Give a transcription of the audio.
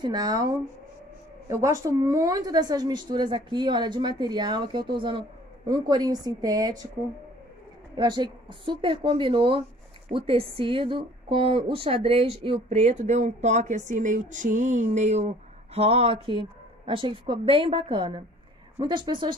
Final. Eu gosto muito dessas misturas aqui, olha, de material. Aqui eu tô usando um corinho sintético. Eu achei que super combinou o tecido com o xadrez e o preto. Deu um toque assim meio teen, meio rock. Achei que ficou bem bacana. Muitas pessoas